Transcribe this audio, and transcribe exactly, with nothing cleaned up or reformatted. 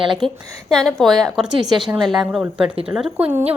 മേളയ്ക്ക് ഞാൻ പോയ കുറച്ച് വിശേഷങ്ങളെല്ലാം കൂടെ ഉൾപ്പെടുത്തിയിട്ടുള്ള ഒരു കുഞ്ഞു.